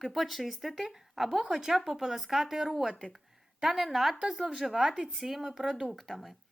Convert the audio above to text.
Почистити або хоча б пополоскати ротик та не надто зловживати цими продуктами.